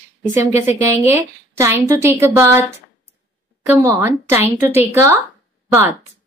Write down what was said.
इसे हम कैसे कहेंगे? Time to take a bath. Come on, time to take a bath.